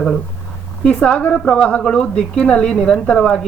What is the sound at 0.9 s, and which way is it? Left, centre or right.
Speech, left.